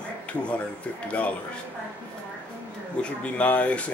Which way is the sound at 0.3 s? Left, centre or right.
Centre.